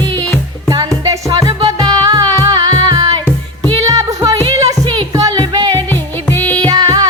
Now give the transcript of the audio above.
কান্দে সর্বদাই, কি লাভ হইল শিকল বেড়ি দিয়া।